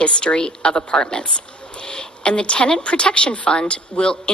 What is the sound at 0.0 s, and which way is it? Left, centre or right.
A woman's voice, left.